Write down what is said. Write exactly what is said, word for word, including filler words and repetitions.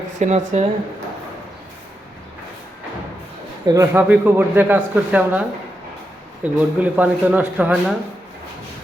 Kitchen আছে। এগুলো সবই বোর্ড দিয়ে কাজ করছি আমরা। এই বোর্ডগুলি পানিতে নষ্ট হয় না।